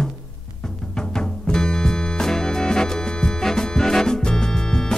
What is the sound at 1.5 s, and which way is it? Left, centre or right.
Music, centre.